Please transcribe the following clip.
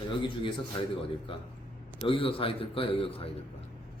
여기 중에서 가이드가 어딜까? 여기가 가이드일까? 여기가 가이드일까?